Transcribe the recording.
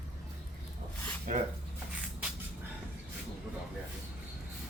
เออ ผมก็ดอกแรก